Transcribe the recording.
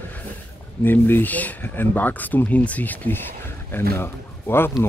Nämlich ein Wachstum hinsichtlich einer Ordnung.